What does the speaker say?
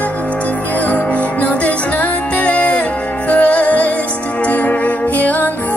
Of you. No, there's nothing left for us to do here on.